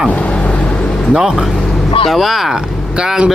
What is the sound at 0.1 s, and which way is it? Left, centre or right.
Vehicle, left.